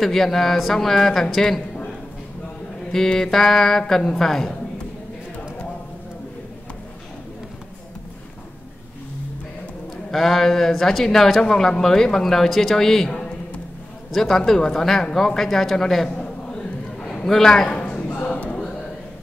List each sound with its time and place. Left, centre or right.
0.0 s speech: centre
2.9 s speech: centre
10.1 s speech: centre
14.1 s speech: centre
16.2 s a sound: centre
17.3 s a man's voice: centre
18.0 s a sound: left